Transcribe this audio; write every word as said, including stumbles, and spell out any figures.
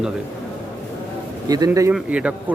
ഇതിന്റെയും ഇടക്കു.